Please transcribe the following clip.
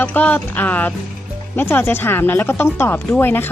แล้วก็ แม่จอยจะถามนะแล้วก็ต้องตอบด้วยนะคะ